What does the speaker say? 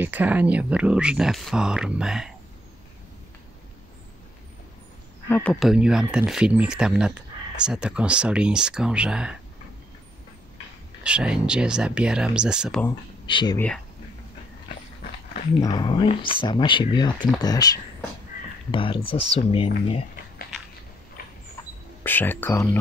Uciekanie w różne formy. A popełniłam ten filmik tam nad Zatoką Solińską, że wszędzie zabieram ze sobą siebie. No i sama siebie o tym też bardzo sumiennie przekonuję.